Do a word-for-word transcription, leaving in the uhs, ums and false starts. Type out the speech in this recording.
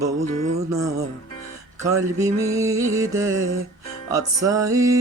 Bavuluna kalbimi de atsaydım.